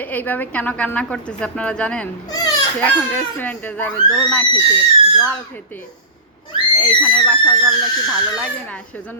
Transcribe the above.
এইভাবে কেন কান্না করতেছে আপনারা জানেন? সে এখন রেস্টুরেন্টে যাবে দোলনা খেতে, জল খেতে। এইখানের বাসার জলটা কি ভালো লাগে না, সেজন্য।